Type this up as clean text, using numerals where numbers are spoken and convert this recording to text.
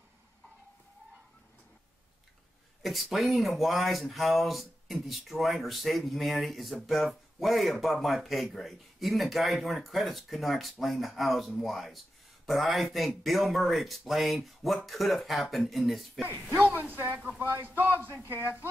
Explaining the whys and hows in destroying or saving humanity is way above my pay grade. Even the guy doing the credits could not explain the hows and whys. But I think Bill Murray explained what could have happened in this film. Human sacrifice, dogs and cats.